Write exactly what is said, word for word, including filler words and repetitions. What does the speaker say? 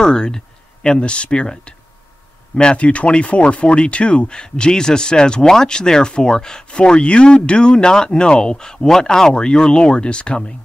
Word and the Spirit. Matthew twenty-four forty-two, Jesus says, "Watch therefore, for you do not know what hour your Lord is coming."